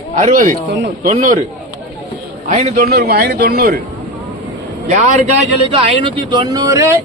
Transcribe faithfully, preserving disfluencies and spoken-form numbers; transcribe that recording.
அறுபது, தொண்ணூறு, ஐநூத்தி தொண்ணூறு, ஐநூத்தி தொண்ணூறு. யாருக்கா கேளுக்கு? ஐநூத்தி தொண்ணூறு.